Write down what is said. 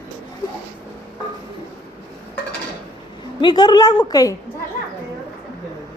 मी करू लागू काही? झालं आता एवढंच.